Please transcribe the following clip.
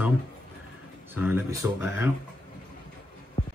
On. So let me sort that out.